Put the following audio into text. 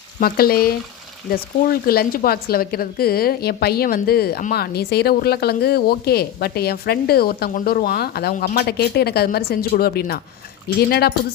மக்களே, இந்த ஸ்கூலுக்கு லஞ்ச் பாக்ஸில் வைக்கிறதுக்கு என் பையன் வந்து, அம்மா நீ செய்கிற உருளைக்கிழங்கு okay, but N friend ஒருத்தன் கொண்டு வருவான், அதை அவங்க அம்மாட்ட கேட்டு எனக்கு அது மாதிரி செஞ்சு கொடு அப்படின்னா. இது என்னடா புதுசாக.